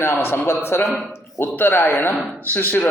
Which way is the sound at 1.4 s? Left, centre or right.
Left.